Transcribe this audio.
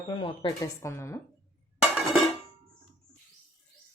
మూత పెట్టేసుకుందాము.